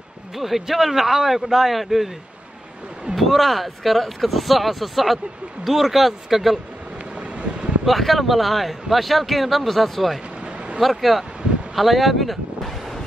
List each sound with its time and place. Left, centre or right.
0.4 s speech: centre
3.2 s speech: centre
7.2 s vehicle: right
7.8 s speech: centre
10.4 s a sound: right
10.8 s speech: centre
11.7 s a sound: centre